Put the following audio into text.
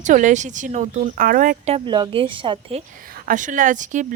চলে এসেছি নতুন আরও একটা ব্লগের সাথে। আসলে আজকে।